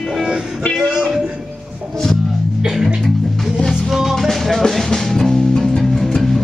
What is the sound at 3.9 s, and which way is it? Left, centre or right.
Music, centre.